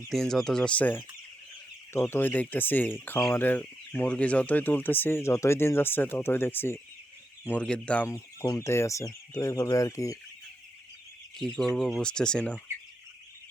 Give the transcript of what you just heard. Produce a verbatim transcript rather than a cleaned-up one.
দিন যত যাচ্ছে ততই দেখতেছি খামারের মুরগি যতই তুলতেছি, যতই দিন যাচ্ছে ততই দেখছি মুরগির দাম কমতেই আছে। তো এইভাবে আর কি কী করব বুঝতেছি না।